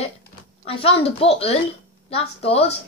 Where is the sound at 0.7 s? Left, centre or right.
Centre.